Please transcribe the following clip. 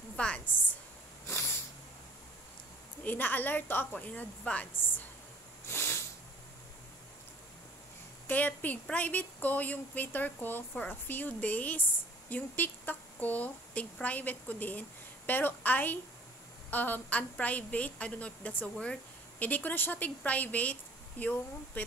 Advance. Ina-alerto ako in advance. Kaya pig-private ko yung Twitter ko for a few days. Yung TikTok ko, tig-private ko din. Pero I unprivate, I don't know if that's a word. Hindi ko na siya tig-private yung Twitter.